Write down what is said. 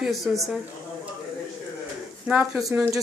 Yapıyorsun sen? Ne yapıyorsun? Önce